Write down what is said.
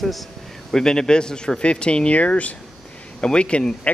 We've been in business for 15 years, and we can